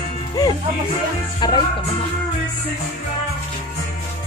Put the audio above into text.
Aray ka maha.